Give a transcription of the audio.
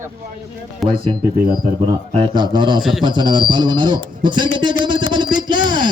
Vice MPP గారి తరపున ఆ యొక్క గౌరవ సర్పంచ్ అన్న గారు పాల్గొన్నారు. ఒకసారి గట్టిగా చెప్పాలి. Big clap.